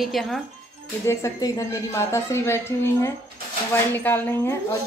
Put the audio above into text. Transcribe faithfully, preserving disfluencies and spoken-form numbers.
के यहाँ। ये देख सकते हैं इधर मेरी माता श्री बैठी हुई हैं, मोबाइल निकाल रही हैं। और।